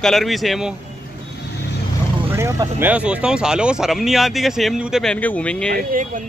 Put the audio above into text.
Colour भी same हो। मैं सोचता हूँ सालों को शर्म नहीं आती कि सेम जूते पहन के घूमेंगे।